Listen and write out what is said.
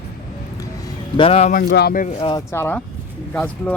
Banana mango আমের চারা গাছগুলো।